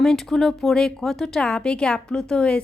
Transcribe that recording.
কমেন্টগুলো পড়ে কতটা আবেগে আপ্লুত হয়েছে।